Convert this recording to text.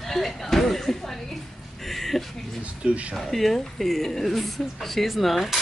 He's too shy. Yeah, he is. She's not.